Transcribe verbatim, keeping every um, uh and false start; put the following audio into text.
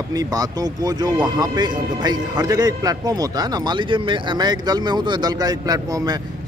अपनी बातों को जो वहाँ पे, भाई हर जगह एक प्लेटफॉर्म होता है ना। मान लीजिए मैं मैं एक दल में हूँ तो दल का एक प्लेटफॉर्म है।